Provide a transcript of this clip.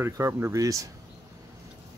The carpenter bees.